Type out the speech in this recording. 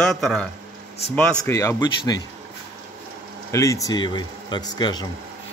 Смазкой обычной литиевой, так скажем.